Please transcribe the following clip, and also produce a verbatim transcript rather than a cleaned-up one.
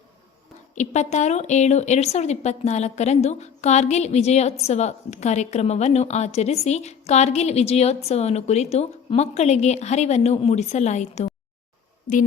ಇಪ್ಪತ್ತಾರು ಏಳು ಎರಡು ಸಾವಿರದ ಇಪ್ಪತ್ತ್ನಾಲ್ಕರಂದು ಕಾರ್ಗಿಲ್ ವಿಜಯೋತ್ಸವ ಕಾರ್ಯಕ್ರಮವನ್ನು ಆಚರಿಸಿ ಕಾರ್ಗಿಲ್ ವಿಜಯೋತ್ಸವವನ್ನು ಕುರಿತು ಮಕ್ಕಳಿಗೆ ಅರಿವನ್ನು ಮೂಡಿಸಲಾಯಿತು. ದಿನ.